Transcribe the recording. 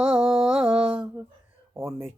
অনেক।